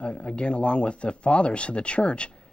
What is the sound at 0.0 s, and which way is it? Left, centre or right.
Speech, left.